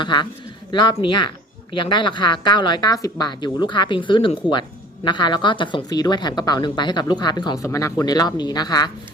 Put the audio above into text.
นะคะ รอบนี้ยังได้ราคา 990 บาทอยู่ลูกค้าเพียงซื้อ 1 ขวดนะคะ แล้วก็จะส่งฟรีด้วยแถมกระเป๋า1ใบให้กับลูกค้าเป็นของสมนาคุณในรอบนี้นะคะ